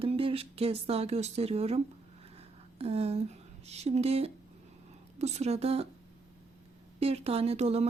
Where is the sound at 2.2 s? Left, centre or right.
Right.